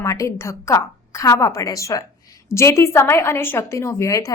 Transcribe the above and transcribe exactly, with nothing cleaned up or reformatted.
માટે ધક્કા ખાવા પડે છે, જેથી સમય અને શક્તિનો વ્યય થાય.